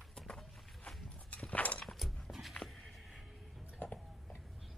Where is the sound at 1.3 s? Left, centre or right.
Left.